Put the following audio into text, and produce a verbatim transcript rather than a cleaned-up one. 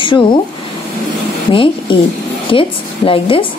Shoe, make E. Kids, like this.